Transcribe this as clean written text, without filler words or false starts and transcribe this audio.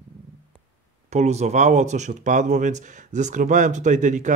poluzowało, coś odpadło, więc zeskrobałem tutaj delikatnie.